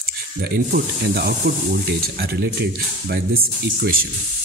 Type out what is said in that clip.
The input and the output voltage are related by this equation.